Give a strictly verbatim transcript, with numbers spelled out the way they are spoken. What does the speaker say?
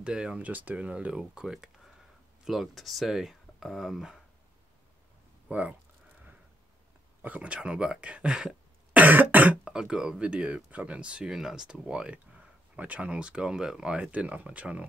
Today I'm just doing a little quick vlog to say, um, wow, I got my channel back. I've got a video coming soon as to why my channel's gone, but I didn't have my channel.